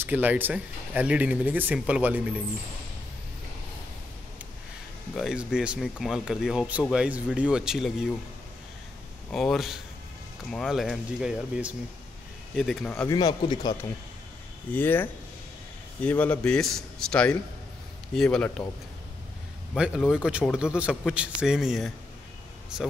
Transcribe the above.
इसके लाइट्स हैं, LED नहीं मिलेंगी, सिंपल वाली मिलेंगी। गाइस बेस में कमाल कर दिया। Hope so guys video अच्छी लगी हो। और कमाल है MG का यार बेस में। ये देखना, अभी मैं आपको दिखाता हूँ। ये है ये वाला बेस स्टाइल, ये वाला टॉप। भाई अलॉय को छोड़ दो तो सब कुछ सेम ही है सब।